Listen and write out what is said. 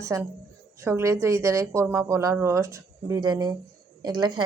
আছেন? সকলেই তো ঈদের এই কোরমা, পোলাও, রোস্ট, বিরিয়ানি এগুলো খাই।